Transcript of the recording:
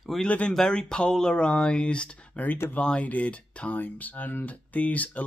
We live in very polarized, very divided times, and these